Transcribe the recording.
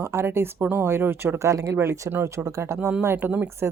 അര teaspoon oil ഒഴിച്ചു കൊടുക്കുക, അല്ലെങ്കിൽ വെളിച്ചെണ്ണ ഒഴിച്ചു കൊടുക്കുക കേട്ടോ. നന്നായിട്ടൊന്ന് മിക്സ് ചെയ്ത്.